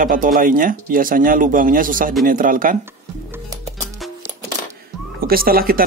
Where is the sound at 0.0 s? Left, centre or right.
Right.